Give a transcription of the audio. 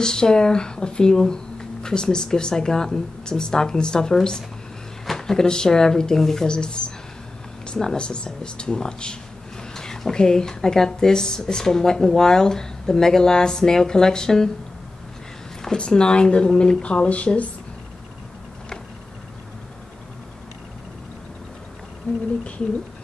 Share a few Christmas gifts I got and some stocking stuffers. I'm not gonna share everything because it's not necessary, it's too much. Okay, I got this. It's from Wet n Wild, the Megalast Nail Collection. It's 9 little mini polishes. They're really cute.